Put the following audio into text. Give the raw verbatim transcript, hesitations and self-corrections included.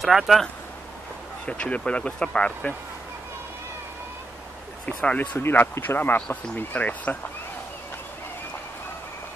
Entrata, si accede poi da questa parte, si sale su di là, qui c'è la mappa se vi interessa.